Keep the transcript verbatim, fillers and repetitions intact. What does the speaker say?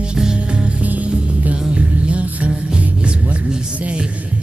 Is what we say.